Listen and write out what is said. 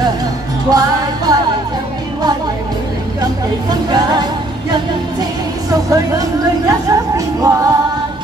乖乖這變壞夜會令禁忌分解，人自熟女暗裏也想變壞。